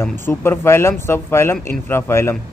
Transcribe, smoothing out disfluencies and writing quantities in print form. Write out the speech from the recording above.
Super phylum, sub phylum, infra phylum.